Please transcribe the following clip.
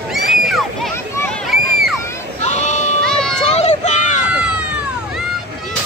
Oh, Charlie Brown!